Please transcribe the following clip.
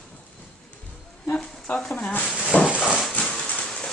Yep, it's all coming out.